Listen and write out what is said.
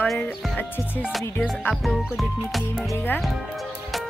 और अच्छे अच्छे वीडियोस आप लोगों को देखने के लिए मिलेगा।